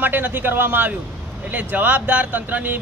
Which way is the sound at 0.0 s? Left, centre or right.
Right.